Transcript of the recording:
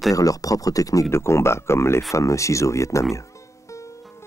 Leur propre technique de combat, comme les fameux ciseaux vietnamiens.